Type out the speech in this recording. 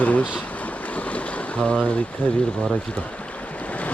Harika bir baraküda.